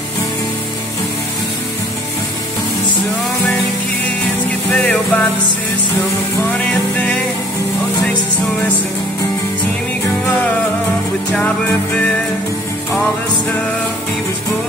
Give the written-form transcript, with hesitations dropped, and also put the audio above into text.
So many kids get failed by the system. A funny thing, oh, takes us to listen. Jimmy grew up with child welfare, all the stuff he was.